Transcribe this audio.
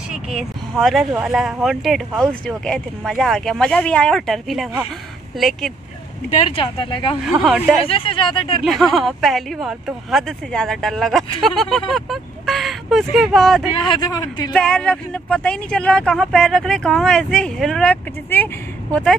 Rishikesh horror वाला haunted house जो गए थे, मज़ा आ गया। मज़ा भी आया और डर भी लगा, लेकिन डर ज्यादा लगा। हाँ, डर मजे से ज्यादा डर लगा। हाँ, पहली बार तो हद से ज्यादा डर लगा। उसके बाद याद मत दिलाओ। पैर रखने पता ही नहीं चल रहा कहाँ पैर रख रहे, कहाँ ऐसे हिल रहा है, जैसे होता है।